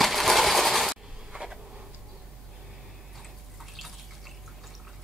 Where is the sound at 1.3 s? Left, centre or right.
Centre.